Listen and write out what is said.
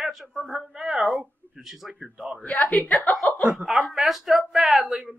Catch it from her now. Dude, she's like your daughter. Yeah, I know. I'm messed up bad leaving.